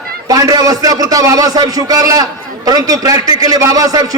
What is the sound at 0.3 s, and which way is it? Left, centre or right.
A man's voice, right.